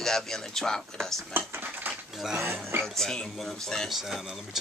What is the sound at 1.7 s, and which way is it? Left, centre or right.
Dishes, right.